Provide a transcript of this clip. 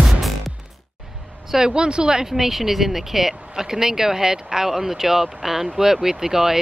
So once all that information is in the kit, I can then go ahead out on the job and work with the guys.